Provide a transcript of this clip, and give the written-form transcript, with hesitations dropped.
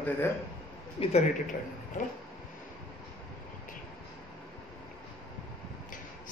ಇದೆ. ಈ ಥರ ಇಟ್ಟು ಟ್ರೈ ಮಾಡೋಣ.